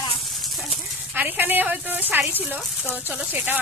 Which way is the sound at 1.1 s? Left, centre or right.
Right.